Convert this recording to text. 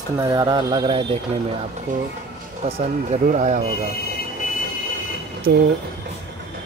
नज़ारा लग रहा है देखने में, आपको पसंद ज़रूर आया होगा। तो।